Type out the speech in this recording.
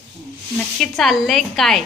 नक्की चाललंय काय?